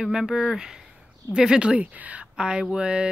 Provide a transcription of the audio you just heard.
Remember vividly, I was